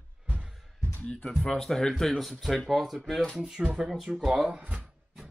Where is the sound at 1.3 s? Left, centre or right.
Centre.